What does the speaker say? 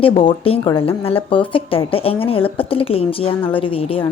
ബോട്ടിയും കുഴലും നല്ല പെർഫെക്റ്റ് ആയിട്ട് എങ്ങനെ എളുപ്പത്തിൽ ക്ലീൻ ചെയ്യാമെന്നുള്ളൊരു വീഡിയോ ആണ്.